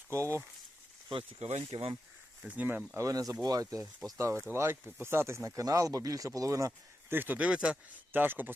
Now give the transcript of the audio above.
Обов'язково щось цікавеньке вам знімемо. А ви не забувайте поставити лайк, підписатись на канал, бо більша половина тих, хто дивиться, тяжко.